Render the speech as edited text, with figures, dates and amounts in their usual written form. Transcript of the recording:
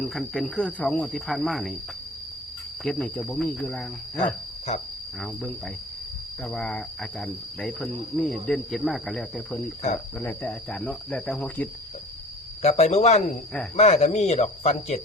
คันเป็นคือสองงวดที่ผ่านมานี่ 7นี่จะบ่มีอยู่ล่าง ครับ ครับ เอาเบิ่งไป แต่ว่าอาจารย์ใดเพิ่นมีเด่น 7 มากก็แล้วแต่เพิ่น ครับ ก็แล้วแต่อาจารย์เนาะ แล้วแต่หัวคิด ก็ไปเมื่อวานมาก็มีดอกฟัน 7